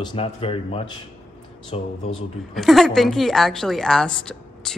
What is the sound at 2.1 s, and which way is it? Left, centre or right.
A woman's voice, centre.